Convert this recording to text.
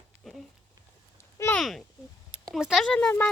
Ну, ось теж нормально.